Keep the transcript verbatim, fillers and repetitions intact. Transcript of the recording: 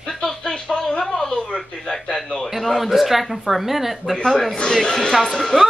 Let those things follow him all over if they like that noise. It'll only distract him for a minute. The pogo stick he tossed.